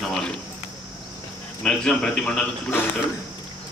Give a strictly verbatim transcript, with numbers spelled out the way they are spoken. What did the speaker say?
వాళ్ళు మ్యాక్సిమం ప్రతి మండలం నుంచి కూడా ఉంటారు.